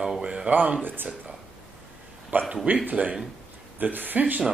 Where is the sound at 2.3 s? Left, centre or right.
Right.